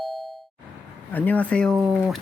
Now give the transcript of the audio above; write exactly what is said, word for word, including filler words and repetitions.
안녕하세요.